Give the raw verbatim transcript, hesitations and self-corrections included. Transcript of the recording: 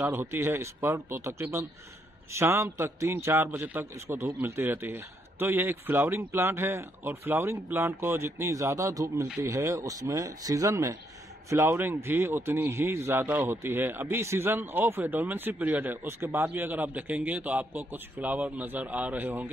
होती है इस पर, तो तकरीबन शाम तक तीन चार बजे तक इसको धूप मिलती रहती है। तो ये एक फ्लावरिंग प्लांट है और फ्लावरिंग प्लांट को जितनी ज़्यादा धूप मिलती है उसमें सीज़न में फ्लावरिंग भी उतनी ही ज़्यादा होती है। अभी सीज़न ऑफ है, डोर्मेंसी पीरियड है, उसके बाद भी अगर आप देखेंगे तो आपको कुछ फ्लावर नज़र आ रहे होंगे।